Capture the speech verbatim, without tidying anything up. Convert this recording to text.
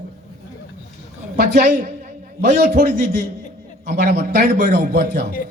પછી અહીં બયો છોડી દીધી. અમારામાં ત્રણ બૈરા ઊભા થયા.